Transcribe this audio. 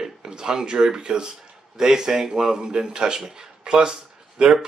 It was a hung jury because they think one of them didn't touch me. Plus, their